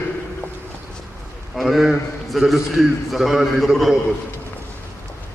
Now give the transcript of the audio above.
А не за людський загальний добробут.